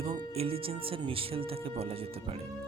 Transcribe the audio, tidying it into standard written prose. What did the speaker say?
এবং এলিজেন্সের মিশেল তাকে বলা যেতে পারে।